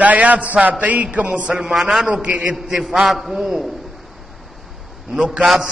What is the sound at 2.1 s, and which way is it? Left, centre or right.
Speech, right.